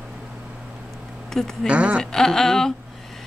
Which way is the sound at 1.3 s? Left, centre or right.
Centre.